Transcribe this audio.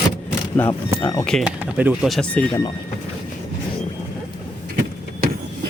นะครับโอเคเดี๋ยวไปดูตัวแชสซีกันหน่อย